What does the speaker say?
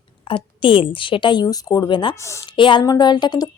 তেল সেটা ইউজ করবে না। এই আলমন্ড অয়েলটা কিন্তু।